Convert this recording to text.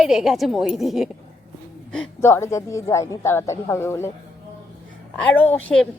গেছে মই দিয়ে, দরজা দিয়ে যায়নি, তাড়াতাড়ি হবে বলে। আরও সে।